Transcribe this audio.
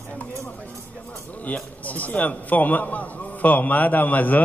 É mesmo, rapaz, Cecília Amazona. Cecília formada Amazona.